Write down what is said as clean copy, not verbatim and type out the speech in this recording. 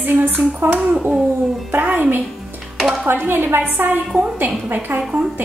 Assim, com o primer ou a colinha, ele vai sair com o tempo, vai cair com o tempo.